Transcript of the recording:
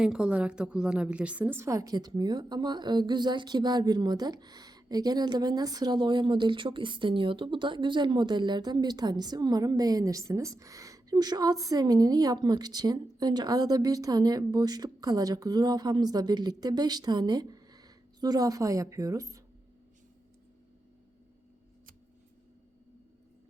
Renk olarak da kullanabilirsiniz. Fark etmiyor. Ama güzel, kibar bir model. Genelde benden sıralı oya modeli çok isteniyordu. Bu da güzel modellerden bir tanesi. Umarım beğenirsiniz. Şimdi şu alt zeminini yapmak için önce arada bir tane boşluk kalacak zürafamızla birlikte 5 tane zürafa yapıyoruz.